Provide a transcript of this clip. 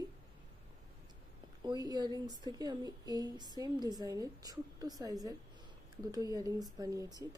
ওই ইয়াররিংস থেকে আমি এই সেম ডিজাইনের ছোট্ট সাইজের দুটো ইয়াররিংস বানিয়েছি।